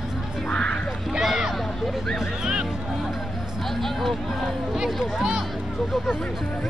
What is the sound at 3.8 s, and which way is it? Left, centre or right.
Music, centre.